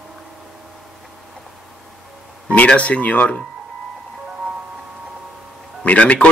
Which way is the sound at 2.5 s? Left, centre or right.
Left.